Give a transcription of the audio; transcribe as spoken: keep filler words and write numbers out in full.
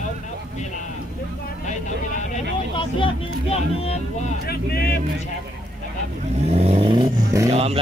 นับเวลา ใครทำเวลาได้น้อยที่สุด ว่า แชมป์นะครับ ยอม